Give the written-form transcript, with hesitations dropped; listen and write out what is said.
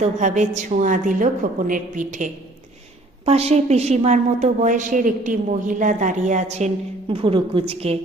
ভাবে ছোঁয়া দিল খোকনের পিঠে। পাশে পিসিমার মতো বয়সের একটি মহিলা দাঁড়িয়ে আছেন ভুরু কুঁচকে।